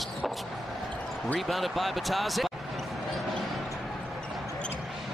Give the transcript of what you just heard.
Rebounded by Bitadze.